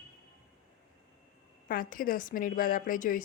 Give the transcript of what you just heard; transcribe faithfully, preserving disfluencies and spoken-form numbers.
પાંચથી દસ મિનિટ બાદ આપણે જોઈશું.